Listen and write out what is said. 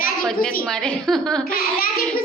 જ નથી મારે. રાજી.